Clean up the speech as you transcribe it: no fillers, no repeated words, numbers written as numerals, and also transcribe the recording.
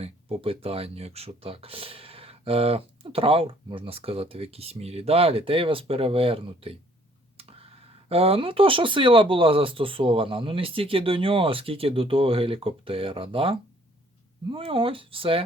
По питанню, якщо так. Ну, траур, можна сказати, в якійсь мірі. Далі, Тейвас перевернутий. Ну, то, що сила була застосована, ну не стільки до нього, скільки до того гелікоптера, да? Ну і ось, все.